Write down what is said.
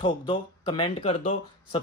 ठोक दो, कमेंट कर दो।